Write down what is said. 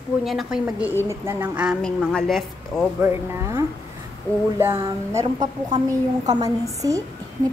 Po niyan ako'y magiinit na ng aming mga leftover na ulam. Meron pa po kami yung kamansi.